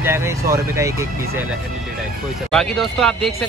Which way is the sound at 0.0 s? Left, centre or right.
Centre.